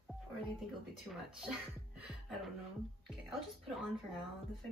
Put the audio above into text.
Or do you think it'll be too much? I don't know. Okay, I'll just put it on for now. The